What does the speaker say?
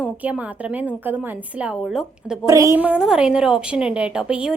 നോക്കിയാൽ മാത്രമേ നിങ്ങൾക്കത് മനസ്സിലാവുള്ളൂ. അതുപോലെ ഫ്രെയിം എന്ന് പറയുന്നൊരു ഓപ്ഷൻ ഉണ്ട് കേട്ടോ. അപ്പോൾ ഈ ഒരു